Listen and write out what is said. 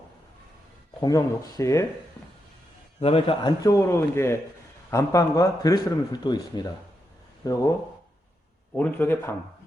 공용 욕실, 그 다음에 저 안쪽으로 이제 안방과 드레스룸이 별도 있습니다. 그리고 오른쪽에 방.